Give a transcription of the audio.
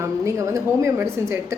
நீங்கள் வந்து homeo medicines எடுத்து.